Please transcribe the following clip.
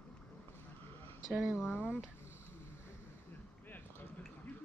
Turning round.